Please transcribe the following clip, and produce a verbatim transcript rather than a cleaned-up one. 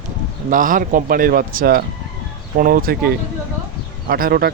নাহার কোম্পানির বাচ্চা পনেরো থেকে আঠারো টাকা।